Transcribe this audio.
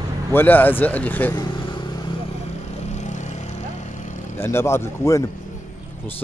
ولا عزاء لخائن، لأن بعض الكوانب.